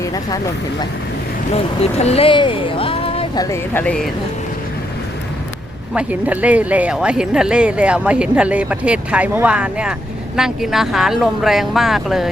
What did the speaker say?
นะคะนนเห็นไหม นนคือทะเลว้ายทะเลทะเลนะ มาเห็นทะเลแล้วมาเห็นทะเลแล้วมาเห็นทะเลประเทศไทยเมื่อวานเนี่ย นั่งกินอาหารลมแรงมากเลย